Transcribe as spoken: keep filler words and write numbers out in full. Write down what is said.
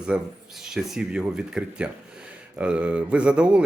За з часів його відкриття. Е, Ви задоволені?